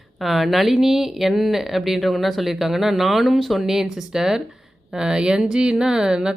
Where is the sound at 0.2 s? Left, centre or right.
Centre.